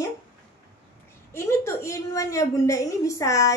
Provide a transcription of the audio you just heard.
Ini 2 in 1 ya bunda, ini bisa